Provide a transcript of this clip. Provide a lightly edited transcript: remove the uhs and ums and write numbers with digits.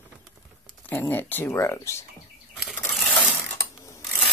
And knit 2 rows.